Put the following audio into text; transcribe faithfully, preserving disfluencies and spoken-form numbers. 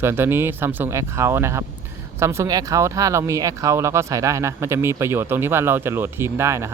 ส่วนตัวนี้ Samsung Account นะครับ Samsung Account ถ้าเรามี Account เราก็ใส่ได้นะ มันจะมีประโยชน์ตรงที่ว่าเราจะโหลดธีมได้นะครับ